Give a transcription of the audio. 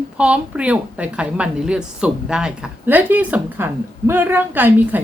ผอมเพรียวแต่ไขมันในเลือดสูงได้ค่ะ และที่สำคัญเมื่อร่างกายมีไข